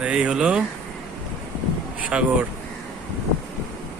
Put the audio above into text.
এই হলো সাগর।